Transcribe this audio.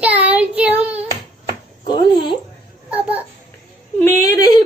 कौन है? मेरे।